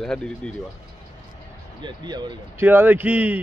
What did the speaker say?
ဟဲဒံးဒံးဒံးဘၣ်, ထံၣ်လီၤလၢခံ.